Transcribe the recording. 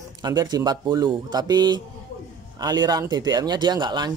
Hampir di 40, tapi aliran BBM-nya dia nggak lancar.